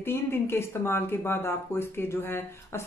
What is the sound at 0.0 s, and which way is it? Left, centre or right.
Speech, left.